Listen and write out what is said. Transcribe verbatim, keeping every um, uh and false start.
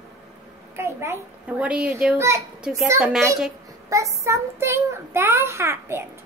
Great, right? And what do you do But to get the magic? But something bad happened.